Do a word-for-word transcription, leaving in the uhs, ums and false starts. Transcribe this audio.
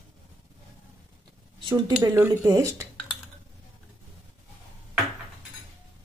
ಶುಂಠಿ ಬೆಳ್ಳುಳ್ಳಿ ಪೇಸ್ಟ್.